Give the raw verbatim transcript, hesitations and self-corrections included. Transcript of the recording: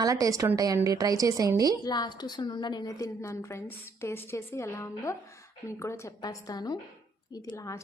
Taste ఉంటాయండి, try చేసేయండి. Last సున్నుండ నేనే తింటున్నాను ఫ్రెండ్స్. టేస్ట్ చేసి ఎలా ఉందో మీకు కూడా చెప్పేస్తాను. ఇది లాస్ట్.